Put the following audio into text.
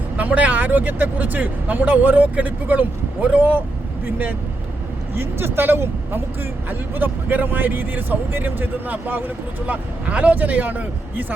നമ്മുടെ ആരോഗ്യത്തെക്കുറിച്ച് നമ്മുടെ ഓരോ കെണിപ്പുകളും ഓരോ ഇഞ്ച് സ്ഥലവും നമുക്ക് അത്ഭുതകരമായ രീതിയിൽ സൗകര്യം ചെയ്തെന്ന അള്ളാഹുവിനെ കുറിച്ചുള്ള ആലോചനയാണ് ഈ.